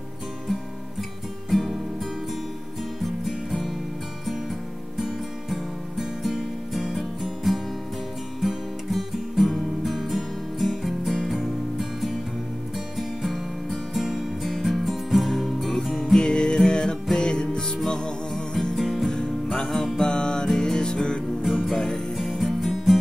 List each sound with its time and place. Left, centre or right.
1.5 s music: centre
2.8 s music: centre
16.2 s music: left
21.4 s music: centre
21.7 s music: centre